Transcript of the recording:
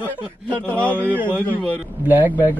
Black back.